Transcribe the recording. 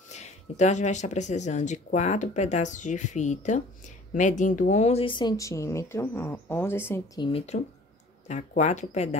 Então, a gente vai estar precisando de 4 pedaços de fita, medindo 11 centímetros, ó, 11 centímetros, tá? 4 pedaços.